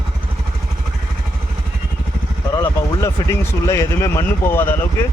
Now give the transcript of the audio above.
பரவாயில்லப்பா, உள்ள ஃபிட்டிங்ஸ் உள்ள எதுவுமே மண் போகாத அளவுக்கு.